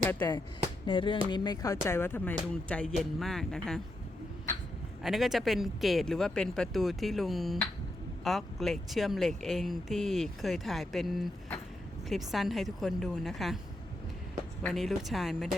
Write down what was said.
แต่ในเรื่องนี้ไม่เข้าใจว่าทำไมลุงใจเย็นมากนะคะ อันนี้ก็จะเป็นเกตหรือว่าเป็นประตูที่ลุง ออกเหล็กเชื่อมเหล็กเองที่เคยถ่ายเป็น คลิปสั้นให้ทุกคนดูนะคะ วันนี้ลูกชายไม่ได้